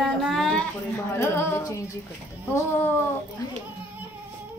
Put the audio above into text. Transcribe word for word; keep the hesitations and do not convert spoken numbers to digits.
ऊपर बाहर चेंज ही करते हैं। हो।